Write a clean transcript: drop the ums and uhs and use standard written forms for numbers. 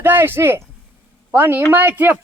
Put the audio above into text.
બધાય છે, પણ એમાંય તે.